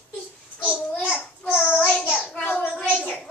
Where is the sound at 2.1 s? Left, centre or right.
Left.